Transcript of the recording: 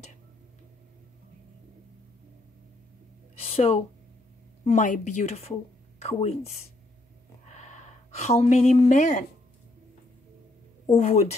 So, my beautiful queens, how many men would